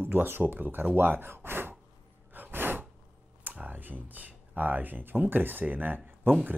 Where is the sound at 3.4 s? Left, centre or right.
Right.